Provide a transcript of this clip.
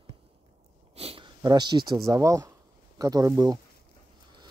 Расчистил завал, который был.